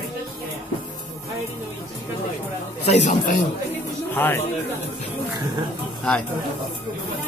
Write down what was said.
Say something. Hi. Hi.